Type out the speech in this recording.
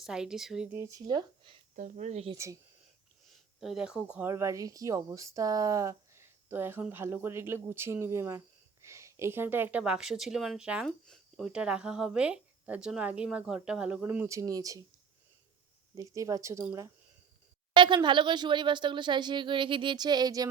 সাইডে সরিয়ে দিয়েছিল, তারপরে রেখেছে। তো দেখো ঘর বাড়ির কি অবস্থা। তো এখন ভালো করে এগুলো গুছিয়ে নিবে মা। এইখানটা একটা বাক্স ছিল, মানে ট্রাঙ্ক, ওইটা রাখা হবে, তার জন্য আগেই মা ঘরটা ভালো করে মুছে নিয়েছে, দেখতেই পাচ্ছ তোমরা। এখন ভালো করে সুপারি বস্তাগুলো সারি সারি করে রেখে দিয়েছে। এই যে।